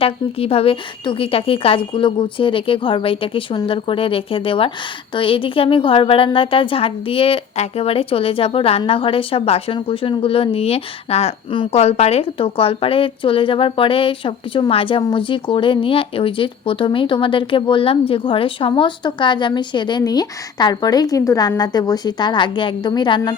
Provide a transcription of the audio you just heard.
কীভাবে টুকিটাকি কাজগুলো গুছিয়ে রেখে ঘর বাড়িটাকে সুন্দর করে রেখে দেওয়ার। তো এদিকে আমি ঘর বারান্দাটা ঝাঁট দিয়ে একেবারে চলে যাব রান্নাঘরের সব বাসন কুসনগুলো নিয়ে কলপাড়ে। তো কলপাড়ে চলে যাওয়ার পরে সব কিছু মাজামুজি করে নিয়ে ওই যে প্রথমেই তোমাদেরকে বললাম যে ঘরের সমস্ত কাজ আমি সেরে নিয়ে তারপরেই কিন্তু রান্নাতে বসি, তার আগে একদমই রান্না।